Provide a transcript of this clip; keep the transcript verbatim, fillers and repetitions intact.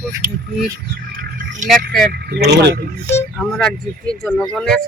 জিপির ইলেক্টেড, আমরা জিপির জনগণের।